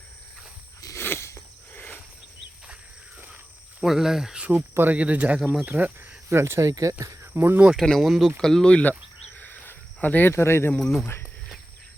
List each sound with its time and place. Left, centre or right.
0.9 s a sound: left
1.7 s insect: left
3.8 s speech: centre
4.4 s speech: right
4.9 s speech: right
6.2 s speech: right
7.3 s speech: right
7.8 s speech: centre
8.4 s speech: centre
9.3 s cricket: left
10.8 s speech: centre
11.0 s speech: left